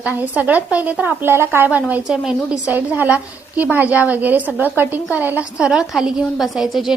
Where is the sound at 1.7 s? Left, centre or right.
Right.